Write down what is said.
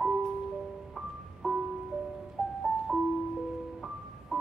(no speech)